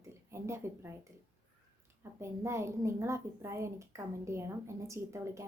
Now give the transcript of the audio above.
എന്റെ അഭിപ്രായത്തിൽ. അപ്പോൾ എന്തായാലും നിങ്ങളെ അഭിപ്രായം എനിക്ക് കമൻറ്റ് ചെയ്യണം. എന്നെ ചീത്ത വിളിക്കാൻ.